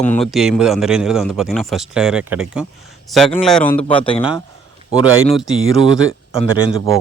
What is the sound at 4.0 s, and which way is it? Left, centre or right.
Speech, left.